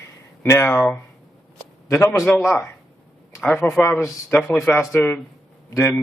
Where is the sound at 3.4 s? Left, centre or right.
Left.